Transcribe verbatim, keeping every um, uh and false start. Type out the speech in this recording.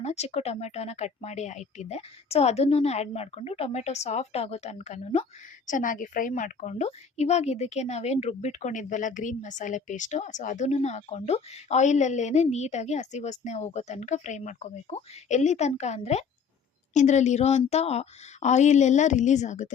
ಚಿಕ್ಕ ಟೊಮೆಟೊನ ಕಟ್ ಮಾಡಿ ಇಟ್ಟಿದ್ದೆ. ಸೊ ಅದನ್ನು ಆ್ಯಡ್ ಮಾಡಿಕೊಂಡು ಟೊಮೆಟೊ ಸಾಫ್ಟ್ ಆಗೋ ತನಕನೂ ಚೆನ್ನಾಗಿ ಫ್ರೈ ಮಾಡಿಕೊಂಡು, ಇವಾಗ ಇದಕ್ಕೆ ನಾವೇನು ರುಬ್ಬಿಟ್ಕೊಂಡಿದ್ವಲ್ಲ ಗ್ರೀನ್ ಮಸಾಲೆ ಪೇಸ್ಟು, ಸೊ ಅದನ್ನು ಹಾಕ್ಕೊಂಡು ಆಯಿಲಲ್ಲೇ ನೀಟಾಗಿ ಹಸಿ ವಾಸನೆ ಹೋಗೋ ತನಕ ಫ್ರೈ ಮಾಡ್ಕೋಬೇಕು. ಎಲ್ಲಿ ತನಕ ಅಂದರೆ ಇದರಲ್ಲಿರೋವಂಥ ಆಯಿಲೆಲ್ಲ ರಿಲೀಸ್ ಆಗುತ್ತೆ.